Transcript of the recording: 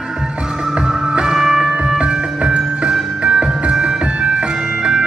(no speech)